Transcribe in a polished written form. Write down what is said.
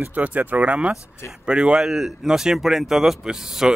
Estos teatrogramas, sí. Pero igual no siempre en todos pues